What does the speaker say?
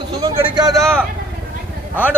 சுகம் கிடைக்காதா?